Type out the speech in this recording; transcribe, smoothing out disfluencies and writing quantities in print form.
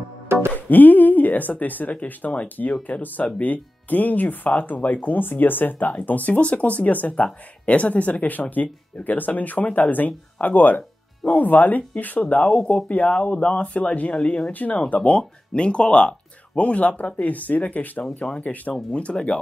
E essa terceira questão aqui eu quero saber quem de fato vai conseguir acertar. Então, se você conseguir acertar essa terceira questão aqui, eu quero saber nos comentários, hein? Agora, não vale estudar ou copiar ou dar uma filadinha ali antes não, tá bom? Nem colar. Vamos lá para a terceira questão, que é uma questão muito legal.